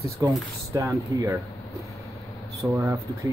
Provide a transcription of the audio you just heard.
It's going to stand here, so I have to clean.